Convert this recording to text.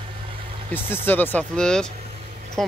İsti da satılır.